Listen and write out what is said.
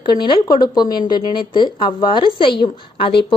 நிழல் கொடுப்போம் என்று நினைத்து அவ்வாறு செய்யும். அதை.